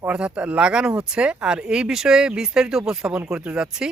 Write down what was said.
অর্থাৎ লাগানো হচ্ছে। আর এই বিষয়ে বিস্তারিত উপস্থাপন করতে যাচ্ছি।